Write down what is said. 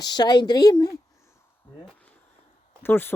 Aşağı indireyim mi? Niye? Dursun.